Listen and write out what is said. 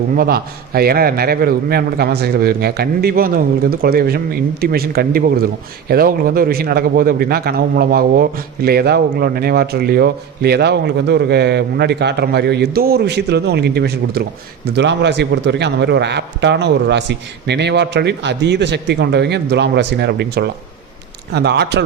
உண்மைதான். ஏன்னா நிறைய பேர் உண்மையான மட்டும் கமெண்ட் செக்ஷனில் போயிருங்க. கண்டிப்பாக வந்து உங்களுக்கு வந்து குலதெய்வ விஷயம் இன்டிமேஷன் கண்டிப்பாக கொடுத்துருக்கும். ஏதாவது உங்களுக்கு வந்து ஒரு விஷயம் நடக்க போகுது அப்படின்னா கனவு மூலமாகவோ இல்லை ஏதாவது உங்களோட நினைவாற்றலையோ இல்லை ஏதாவது உங்களுக்கு வந்து ஒரு முன்னாடி காட்டுற மாதிரியோ ஏதோ ஒரு விஷயத்தில் வந்து உங்களுக்கு இன்டிமேஷன் கொடுத்துருக்கும். இந்த துலாம் ராசியை பொறுத்த வரைக்கும் அந்த மாதிரி ஒரு ஆப்டான ஒரு ராசி, நினைவாற்றலின் அதீத சக்தி கொண்டவங்க துலாம் ராசினர் அப்படின்னு சொல்லலாம். அந்த ஆற்றல்.